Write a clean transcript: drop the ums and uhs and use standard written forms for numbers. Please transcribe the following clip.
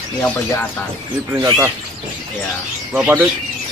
Ini yang peringkat atas. Ini peringkat atas. Ya. Berapa, Dik?